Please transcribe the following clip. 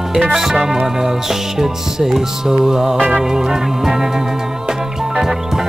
If someone else should say so long.